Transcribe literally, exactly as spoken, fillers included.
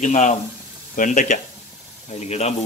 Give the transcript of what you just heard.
വെണ്ടയ്ക്ക അതിലേക്ക് ഇടാൻ പോകും.